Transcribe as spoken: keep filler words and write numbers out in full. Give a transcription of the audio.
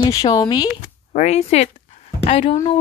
You show me? Where is it? I don't know.